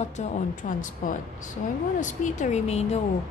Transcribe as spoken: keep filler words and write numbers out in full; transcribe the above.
On transport. So I'm going to split the remainder open.